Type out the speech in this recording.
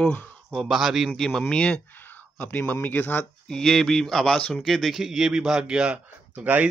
और बाहर ही इनकी मम्मी है अपनी मम्मी के साथ। ये भी आवाज़ सुन के देखिए ये भी भाग गया। तो गाइस।